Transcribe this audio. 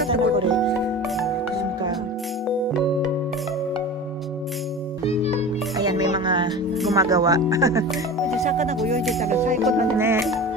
Ayan, may mga gumagawa. 魚が泳いでたら最高だね。 Ne.